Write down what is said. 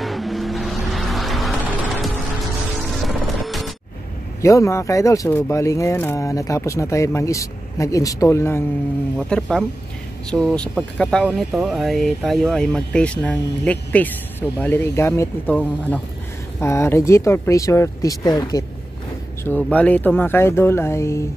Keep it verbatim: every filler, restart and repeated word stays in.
Yun mga ka-idol, so bali ngayon uh, natapos na tayo mag- nag-install ng water pump. So sa pagkakataon nito ay tayo ay mag-test ng leak test. So bali igamit itong ano, uh, radiator pressure tester kit. So bali ito mga ka-idol ay